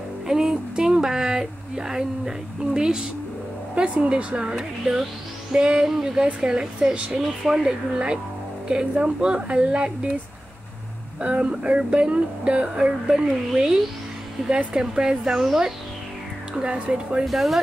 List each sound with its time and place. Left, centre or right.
0.3 s speech: centre
4.6 s speech: centre
11.1 s speech: right
13.0 s speech: centre
16.5 s speech: centre
17.3 s speech: centre